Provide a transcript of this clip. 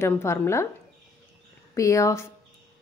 Formula P of.